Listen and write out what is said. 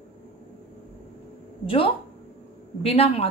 जो बिना।